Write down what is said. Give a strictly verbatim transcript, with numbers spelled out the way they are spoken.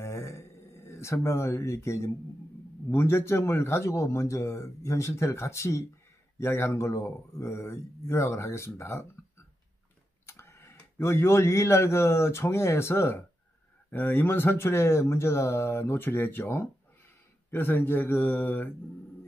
설명을 이렇게 이제 문제점을 가지고 먼저 현 실태를 같이 이야기하는 걸로 어, 요약을 하겠습니다. 요 유월 이일 날 그 총회에서 어, 임원 선출의 문제가 노출이 됐죠. 그래서 이제 그